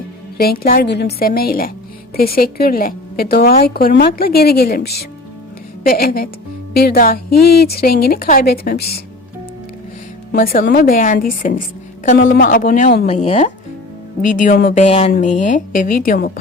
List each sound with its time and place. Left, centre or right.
0.3 s a woman's voice: left
10.3 s a woman's voice: left